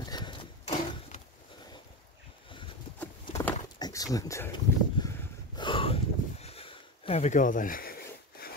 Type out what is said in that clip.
Excellent. There we go then.